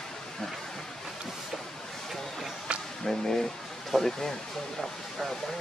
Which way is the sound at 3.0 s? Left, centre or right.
Centre.